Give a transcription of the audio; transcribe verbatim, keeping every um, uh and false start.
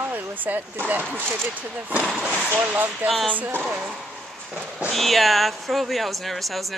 Was that did that contribute to the four love deficit? Um, or? Yeah, probably I was nervous. I was never.